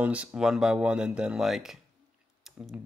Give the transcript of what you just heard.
One by one and then like.